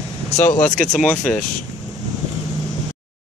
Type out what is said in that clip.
So let's get some more fish.